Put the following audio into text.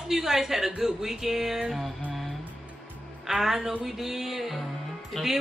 You guys had a good weekend. I know we did. Did.